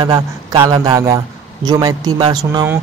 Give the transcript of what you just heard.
था काला धागा, जो मैं इतनी बार सुना हूँ।